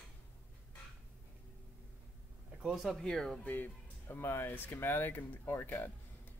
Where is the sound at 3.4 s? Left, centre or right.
Left.